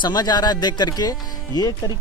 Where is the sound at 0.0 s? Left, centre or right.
Left.